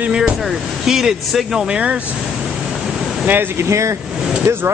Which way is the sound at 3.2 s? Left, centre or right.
Right.